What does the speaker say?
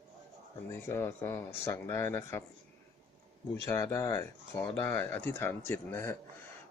อันนี้ก็สั่งได้นะครับ บูชาได้ขอได้อธิษฐานจิตนะฮะ